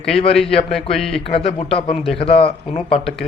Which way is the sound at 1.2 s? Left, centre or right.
Left.